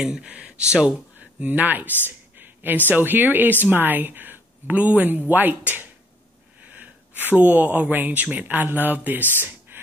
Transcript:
So nice. And so here is my blue and white floral arrangement. I love this.